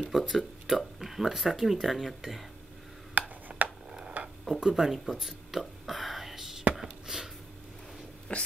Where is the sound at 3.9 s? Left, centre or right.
Centre.